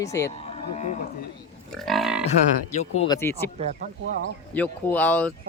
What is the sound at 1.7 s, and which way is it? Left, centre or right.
Grunt, centre.